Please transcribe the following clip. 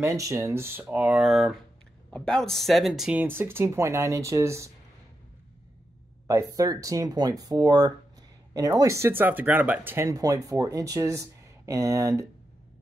Dimensions are about 16.9 inches by 13.4, and it only sits off the ground about 10.4 inches, and